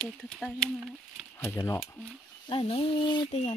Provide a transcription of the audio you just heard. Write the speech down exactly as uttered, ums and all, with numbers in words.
Hay cho nó. Lại nó thì.